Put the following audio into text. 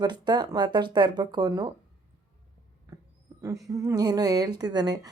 ಬರ್ತಾ ಮಾತಾಡ್ತಾ ಇರಬೇಕು ಅವನು. ಏನೋ ಹೇಳ್ತಿದ್ದಾನೆ.